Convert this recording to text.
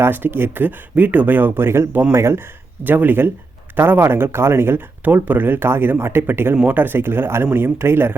Plastic, எஃகு, வீட்டு உபயோகப் பொருட்கள், பொம்மைகள், ஜவுளிகள், தளவாடங்கள், காலணிகள், தோல் பொருட்கள், காகிதம், அட்டைப்பெட்டிகள், மோட்டார் சைக்கிள்கள், அலுமினியம், ட்ரெய்லர்கள்.